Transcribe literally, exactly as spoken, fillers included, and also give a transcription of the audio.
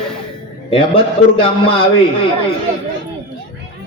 હેબતપુર ગામમાં આવી.